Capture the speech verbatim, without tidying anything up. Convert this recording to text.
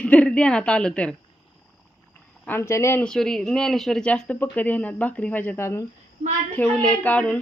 तरी ध्यानात आलं तर. आमच्या ज्ञानेश्वरी ज्ञानेश्वरी जास्त पक्क ध्यानात. भाकरी व्हायच्यात अजून, ठेवले काढून.